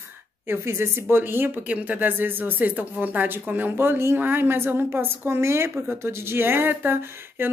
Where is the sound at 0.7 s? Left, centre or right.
Right.